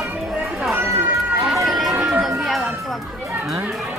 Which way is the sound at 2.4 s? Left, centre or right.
Centre.